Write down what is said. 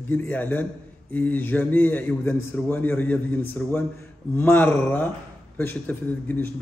Ggin iɛlan i jamiɛ iwdan n Serwan, irriyaḍiyin n Serwan, marra, bac ad tafed ad ggen ict n